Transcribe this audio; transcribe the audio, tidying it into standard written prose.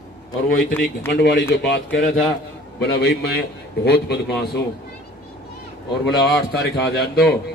और वो इतनी घमंड वाली जो बात कह रहा था, बोला भाई मैं बहुत बदमाश हूँ, और बोला 8 तारीख आ जान दो।